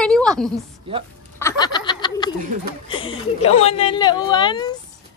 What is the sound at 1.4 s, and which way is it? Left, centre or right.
Snicker, centre.